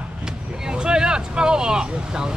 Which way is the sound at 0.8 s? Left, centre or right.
Right.